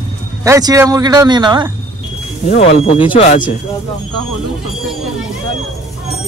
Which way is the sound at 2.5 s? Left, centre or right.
Left.